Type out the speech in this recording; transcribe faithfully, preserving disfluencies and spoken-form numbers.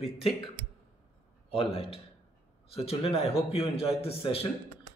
Be thick or light. So children, I hope you enjoyed this session.